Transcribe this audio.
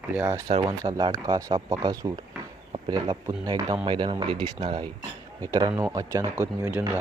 आपल्या सर्वांचा लाडका असा बकासूर आपल्याला पुन्हा एकदा मैदानामध्ये दिसणार आहे. मित्रांनो, अचानकच नियोजन झालं.